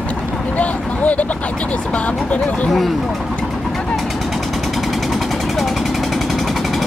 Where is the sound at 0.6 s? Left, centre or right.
Left.